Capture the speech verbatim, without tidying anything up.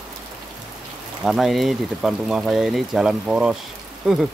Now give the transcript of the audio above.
Karena ini di depan rumah saya ini jalan poros.